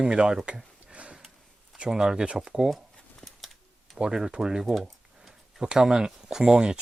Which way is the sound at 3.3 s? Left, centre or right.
Centre.